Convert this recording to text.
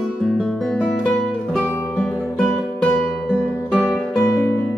(no speech)